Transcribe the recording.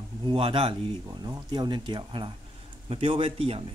မူဝါဒလေးတွေပေါ့နော်တယောက်နဲ့တယောက်ဟာလားမပြောဘဲသိရမယ်။